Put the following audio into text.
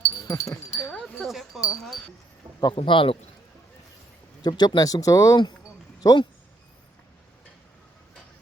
กอดคุณพ่อลูก จุ๊บจุ๊บหน่อยสูงสูงสูง.